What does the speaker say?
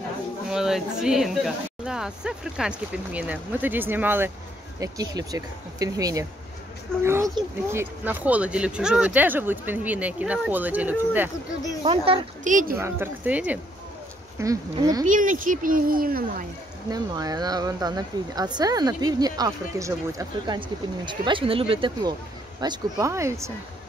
Молодчинка. Да, це африканські пінгвіни. Ми тоді знімали яких, Любчик, пінгвінів? Які на холоді, Любчик, живуть. Де живуть пінгвіни, які на холоді, Любчик? Де? В Антарктиді. В Антарктиді? Угу. На півночі пінгвінів немає. Немає, да, на півдні. А це на півдні Африки живуть, африканські пінгвінчики. Бач, вони люблять тепло. Бач, купаються.